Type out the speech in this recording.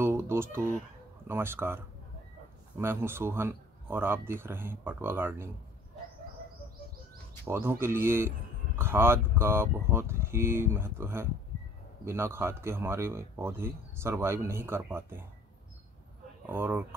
तो दोस्तों नमस्कार, मैं हूं सोहन और आप देख रहे हैं पटवा गार्डनिंग। पौधों के लिए खाद का बहुत ही महत्व है। बिना खाद के हमारे पौधे सरवाइव नहीं कर पाते हैं और।